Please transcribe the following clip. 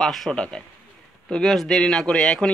500 টাকায়। তো ভিউয়ার্স, দেরি না করে এখনই।